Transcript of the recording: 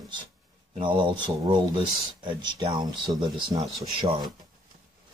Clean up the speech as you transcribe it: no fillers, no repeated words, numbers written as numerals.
And I'll also roll this edge down so that it's not so sharp.